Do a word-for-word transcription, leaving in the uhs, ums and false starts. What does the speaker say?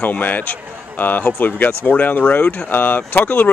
Home match. Uh, hopefully we've got some more down the road. Uh, talk a little bit.